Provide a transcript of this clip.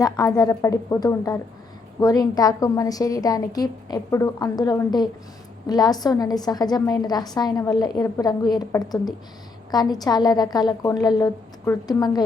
ఆధారపడిపోతూ ఉంటారు. గోరింటాకు మన శరీరానికి ఎప్పుడు అందులో ఉండే గ్లాసోన్ అనే సహజమైన రసాయనం వల్ల ఎరుపు రంగు ఏర్పడుతుంది. కానీ చాలా రకాల కోన్లలో కృత్రిమంగా.